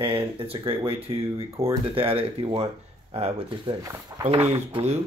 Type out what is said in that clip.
And it's a great way to record the data if you want with your thing. I'm going to use blue.